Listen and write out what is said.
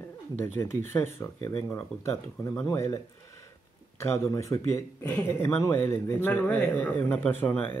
Del gentil sesso che vengono a contatto con Emanuele cadono ai suoi piedi. Emanuele invece è una persona.